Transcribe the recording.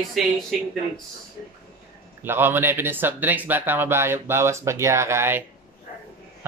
Sing drinks. Lako mu ne pin ing soft drinks, bata mabawas bagya ka, ay.